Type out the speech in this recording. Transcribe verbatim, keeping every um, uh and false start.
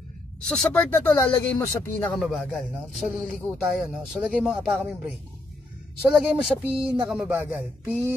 So sa part na to, lalagay mo sa pinakamabagal, no? So liliko tayo, no? So lagay mo, apakan mo yung brake. So lagay mo sa pinakamabagal.